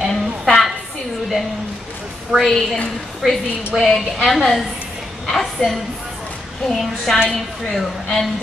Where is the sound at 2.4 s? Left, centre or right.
Centre.